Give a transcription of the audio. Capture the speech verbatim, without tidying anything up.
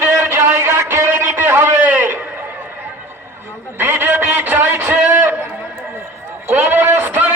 জায়গা কেড়ে নিতে হবে। বিজেপি চাইছে কবরস্থান।